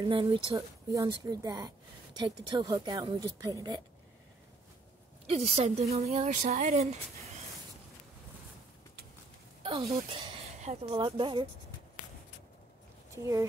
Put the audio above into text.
And then we unscrewed that, take the towhook out, and we just painted it. Did the same thing on the other side, and oh look, heck of a lot better. To your